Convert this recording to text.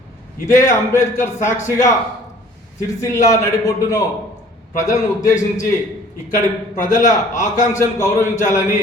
ఇదే అంబేద్కర్ సాక్షిగా సిరిసిల్ల నడిబొడ్డును ప్రజలను ఉద్దేశించి ఇక్కడి ప్రజల ఆకాంక్షను గౌరవించాలని.